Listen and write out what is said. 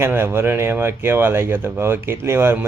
વરુણ એમાં કેવા લાગ્યો તો હવે કેટલી વાર.